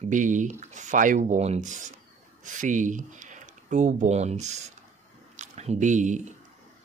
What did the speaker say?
B. 5 bones, C. 2 bones, D.